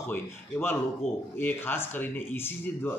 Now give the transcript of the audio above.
હોય એવા લોકો એ ખાસ કરીને ઇસીજી.